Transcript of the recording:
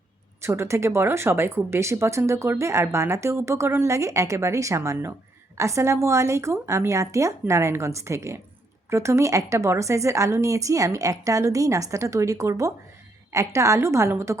ছোট থেকে বড় সবাই খুব বেশি পছন্দ করবে আর বানাতেও উপকরণ লাগে একেবারেই সামান্য। আসসালামু আলাইকুম, আমি আতিয়া নারায়ণগঞ্জ থেকে। প্রথমেই একটা বড় সাইজের আলু নিয়েছি। আমি একটা আলু দিয়েই নাস্তাটা তৈরি করব। একটা আলু ভালো মতো।